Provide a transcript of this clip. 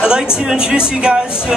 I'd like to introduce you guys to